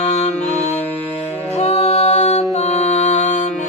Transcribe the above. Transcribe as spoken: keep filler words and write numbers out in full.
মা ধা পা।